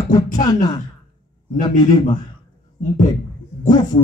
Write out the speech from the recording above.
Kutana na milima, mpe nguvu.